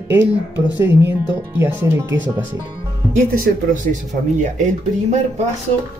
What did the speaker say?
El procedimiento y hacer el queso casero. Y este es el proceso, familia. El primer paso.